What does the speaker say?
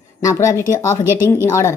Now probability of getting in order.